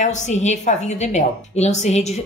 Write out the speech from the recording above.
É o cirrê Favinho de Mel. Ele é um cirrê de